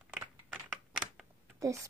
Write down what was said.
This